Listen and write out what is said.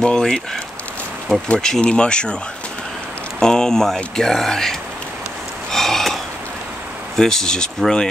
Bolete or porcini mushroom. Oh my God. This is just brilliant.